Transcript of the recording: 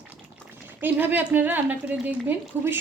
এইভাবে আপনারা রান্না করে দেখবেন, খুবই।